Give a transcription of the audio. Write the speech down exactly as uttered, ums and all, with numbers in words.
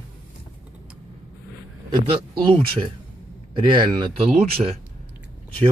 Это лучше. Реально, это лучше, чем